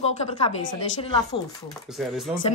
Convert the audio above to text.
Igual quebra-cabeça. Deixa ele lá fofo. Os caras não.